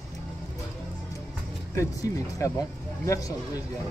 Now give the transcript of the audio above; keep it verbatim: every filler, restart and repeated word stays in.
Petit mais très bon. neuf sur dix, je dirais.